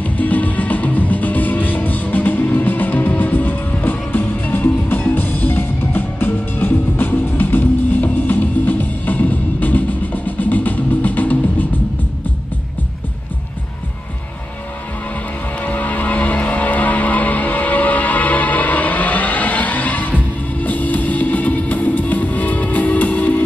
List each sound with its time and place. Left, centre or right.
0.0 s music: left
15.6 s vehicle: left
20.6 s music: left